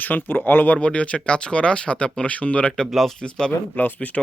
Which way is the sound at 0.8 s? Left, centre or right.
Left.